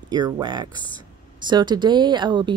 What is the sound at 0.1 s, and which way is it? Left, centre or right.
Speech, centre.